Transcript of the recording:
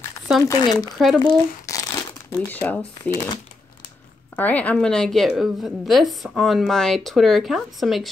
Something incredible. We shall see. All right, I'm going to give this on my Twitter account, so make